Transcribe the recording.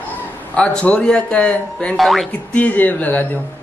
आ छोरियां का है, पैंटा में कितनी जेब लगा दियो।